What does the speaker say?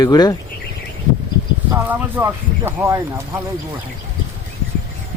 গুড়ে? তাহলে আমাদের অসুবিধা হয় না, ভালোই গুড় হয়।